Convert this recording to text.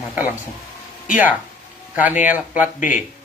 Mata langsung. Iya, Kanel plat B.